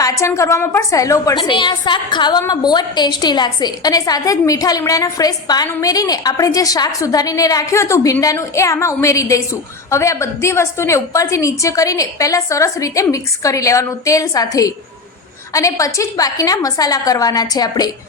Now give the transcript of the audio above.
પાચન કરવામાં પણ સહેલો પડશે અને આ શાક ખાવામાં બહુ જ ટેસ્ટી લાગશે. અને સાથે જ મીઠા લીમડાના ફ્રેશ પાન ઉમેરીને આપણે જે શાક સુધારીને રાખ્યું હતું ભીંડાનું, એ આમાં ઉમેરી દઈશું. હવે આ બધી વસ્તુને ઉપરથી નીચે કરીને પહેલાં સરસ રીતે મિક્સ કરી લેવાનું તેલ સાથે અને પછી જ બાકીના મસાલા કરવાના છે આપણે.